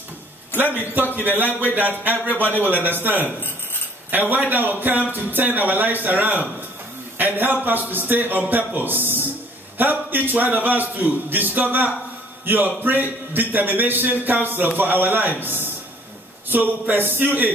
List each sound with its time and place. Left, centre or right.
1.0 s a man's voice: right
7.2 s a sound: right
7.6 s a man's voice: right